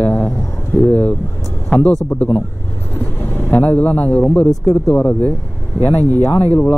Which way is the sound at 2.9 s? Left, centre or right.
Left.